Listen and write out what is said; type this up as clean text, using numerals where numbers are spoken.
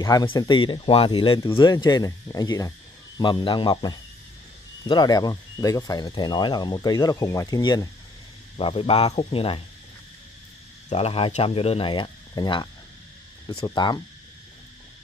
20 cm đấy, hoa thì lên từ dưới lên trên này anh chị này, mầm đang mọc này, rất là đẹp không? Đây có phải là thể nói là một cây rất là khủng ngoài thiên nhiên này. Và với ba khúc như này, giá là 200 cho đơn này á cả nhà. Số 8.